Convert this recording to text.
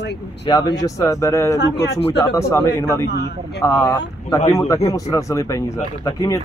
Já vím, že se bere důchodcům, můj táta sám je invalidní a taky mu srazili peníze. Taky mě.